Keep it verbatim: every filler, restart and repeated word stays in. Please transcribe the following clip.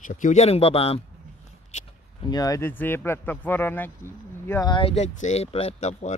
Csak jó, gyerünk, babám! Jaj, de szép lett a fara neki. Jaj, de szép lett a fara.